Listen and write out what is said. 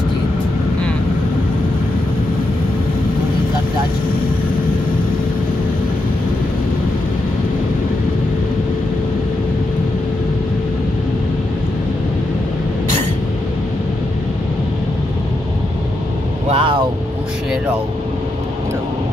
Wow, o cheiro.